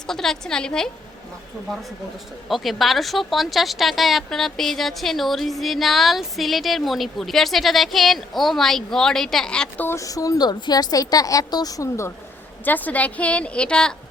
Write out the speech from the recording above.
কত রাখছেন আলী ভাই? মাত্র 1250 টাকা। ওকে, 1250 টাকায় আপনারা পেয়ে যাচ্ছেন অরিজিনাল সিলেটের মণিপুরি। ভিউয়ার্স, এটা দেখেন, ও মাই গড, এটা এত সুন্দর। ভিউয়ার্স, এটা এত সুন্দর, জাস্ট দেখেন এটা।